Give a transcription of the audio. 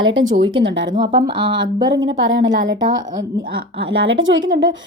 ലാലേട്ടൻ ചോദിക്കുന്നുണ്ടായിരുന്നു. അപ്പം അക്ബർ ഇങ്ങനെ പറയാണ്, ലാലേട്ടൻ ചോദിക്കുന്നുണ്ട്,